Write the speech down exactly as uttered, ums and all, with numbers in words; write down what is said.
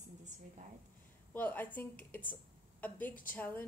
In this regard? Well, I think it's a big challenge.